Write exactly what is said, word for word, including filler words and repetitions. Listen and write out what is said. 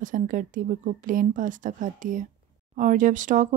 पसंद करती, बिल्कुल प्लेन पास्ता खाती है। और जब स्टॉक।